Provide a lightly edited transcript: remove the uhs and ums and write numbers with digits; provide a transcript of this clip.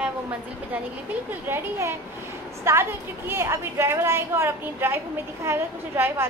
वो मंजिल पे जाने के लिए बिल्कुल रेडी है, स्टार्ट हो चुकी है। अभी ड्राइवर आएगा और अपनी ड्राइव हमें दिखाएगा, कुछ ड्राइव।